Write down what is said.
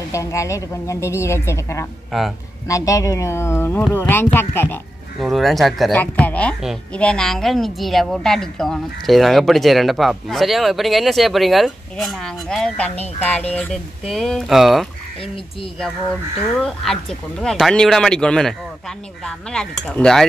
தேங்காயில் இது கொஞ்சம் தெரிய வச்சிருக்கிறோம். மற்ற 100 கிராம் சர்க்கரை. 100 கிராம் சர்க்கரை. சர்க்கரை. இதை நாங்கள் மிச்சியில் போட்டு அடிக்கணும். சரி, நாங்கள் எப்படி செய்யறேன் பார்ப்போம். சரியா, இப்போ நீங்கள் என்ன செய்ய போறீங்க? இதை நாங்கள் தண்ணி காலை எடுத்து மிச்சிக்க போட்டு அடிச்சு கொண்டு வரோம். தண்ணி விடாம அடிக்கணும் என்ன? ஓ, தண்ணி விடாமல் அடிக்கணும். இந்த.